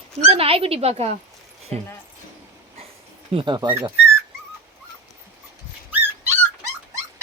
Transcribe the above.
இந்த நாய்க்குட்டி பாக்கா. பாக்கா.